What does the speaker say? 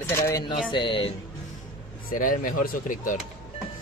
Tercera vez no sé, será el mejor suscriptor.